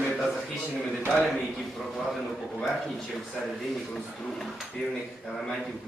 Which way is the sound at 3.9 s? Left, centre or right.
Centre.